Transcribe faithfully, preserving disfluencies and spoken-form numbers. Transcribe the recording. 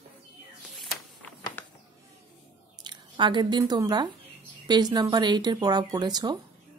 আগের দিন তোমরা পেজ নাম্বার এইটের পড়া পড়েছ।